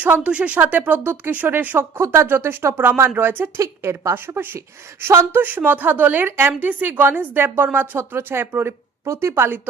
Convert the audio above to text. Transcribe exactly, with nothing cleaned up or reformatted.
সন্তোষের সাথে প্রদ্যুৎ কিশোরের সখ্যতা যথেষ্ট প্রমাণ রয়েছে। ঠিক এর পাশাপাশি সন্তোষ মথা দলের এমডিসি গণেশ দেববর্মা ছত্রছায়া প্রতিপালিত।